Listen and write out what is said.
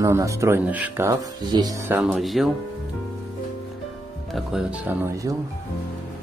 У нас встроенный шкаф. Здесь санузел. Такой вот санузел.